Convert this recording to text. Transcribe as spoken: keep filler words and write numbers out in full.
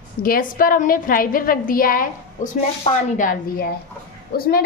Gas पर हमने fry pan रख दिया है, उसमें पानी डाल दिया है। उसमें।